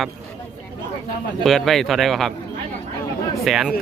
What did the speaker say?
เปิดไว้เท่าไดก็ครับ แสน